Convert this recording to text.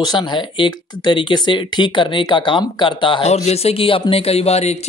है एक तरीके से ठीक करने का काम करता है। और जैसे कि आपने कई बार एक